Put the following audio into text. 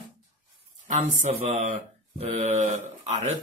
Am să vă arăt.